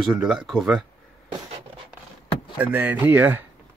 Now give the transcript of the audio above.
Under that cover. And then here